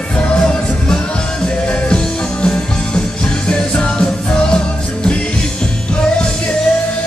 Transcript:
Phone to Monday, Tuesday's on the phone to me. Oh yeah.